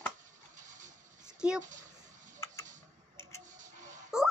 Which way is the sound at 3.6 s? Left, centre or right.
Right.